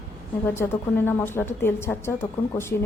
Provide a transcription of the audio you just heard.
এবার যতক্ষণে না মশলাটা তেল ছাড়ছে ততক্ষণ কষিয়ে।